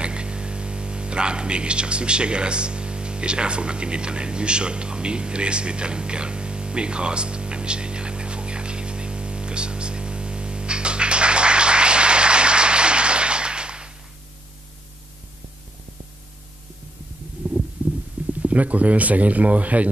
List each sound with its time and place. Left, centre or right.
0.0 s whispering: right
18.4 s speech: right